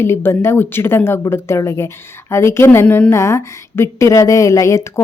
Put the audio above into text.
ಇಲ್ಲಿ ಬಂದಾಗ ಹುಚ್ಚಿಡ್ದಂಗೆ ಆಗ್ಬಿಡುತ್ತೆ ಅವಳಿಗೆ. ಅದಕ್ಕೆ ನನ್ನನ್ನು ಬಿಟ್ಟಿರೋದೇ ಇಲ್ಲ. ಎತ್ಕೊ.